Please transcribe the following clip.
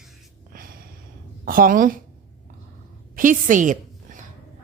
ของพิเศษ